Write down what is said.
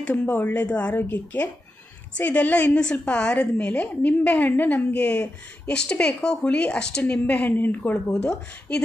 ತುಂಬ ಒಳ್ಳೆಯದು ಆರೋಗ್ಯಕ್ಕೆ. ಸೊ ಇದೆಲ್ಲ ಇನ್ನೂ ಸ್ವಲ್ಪ ಆರಿದ ಮೇಲೆ ನಿಂಬೆಹಣ್ಣು ನಮಗೆ ಎಷ್ಟು ಬೇಕೋ ಹುಳಿ ಅಷ್ಟು ನಿಂಬೆಹಣ್ಣು ಹಿಂಡ್ಕೊಳ್ಬೋದು. ಇದು.